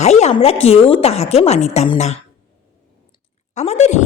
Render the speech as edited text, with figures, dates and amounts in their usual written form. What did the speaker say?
তাই আমরা কেউ তাহাকে মানিতাম না। আমাদের।